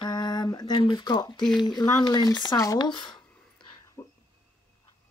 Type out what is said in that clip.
Then we've got the lanolin salve.